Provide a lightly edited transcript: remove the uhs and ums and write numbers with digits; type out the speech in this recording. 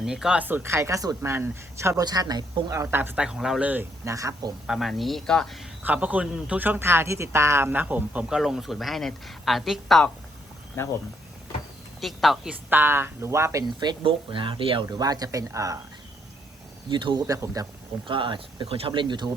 นี้ก็สูตรใครก็สูตรมันชอบรสชาติไหนปรุงเอาตามสไตล์ของเราเลยนะครับผมประมาณนี้ก็ขอบพระคุณทุกช่องทางที่ติดตามนะผมก็ลงสูตรไว้ให้ในTikTok นะผม TikTok Insta หรือว่าเป็น Facebook นะเรียวหรือว่าจะเป็นYouTube แต่ผมก็เป็นคนชอบเล่น YouTube.